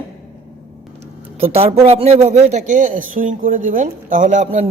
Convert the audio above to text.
তো তারপর আপনি এভাবে এটাকে সুইং করে দিবেন, তাহলে আপনার।